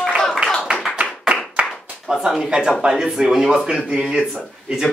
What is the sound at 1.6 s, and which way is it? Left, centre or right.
Clapping, right.